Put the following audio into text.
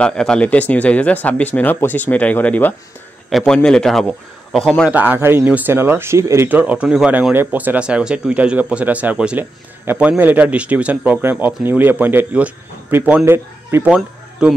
এটা latest news আহিছে যে 26 মে' নহয়, 25 মে' তাৰিখতে দিবা এপইণ্টমেণ্ট লেটাৰ হ'ব। অসমৰ এটা আগশাৰী নিউজ চেনেলৰ চিফ এডিটৰ অতনু ভূঞা ডাঙৰীয়াই পষ্ট এটা শ্বেয়াৰ কৰিছে, টুইটাৰ যোগে পষ্ট এটা শ্বেয়াৰ কৰিছিলে। Appointment letter distribution programme of newly appointed youth postponed to.